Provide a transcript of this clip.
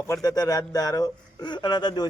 વાપરતા હતા રાત દારો અને આ તો.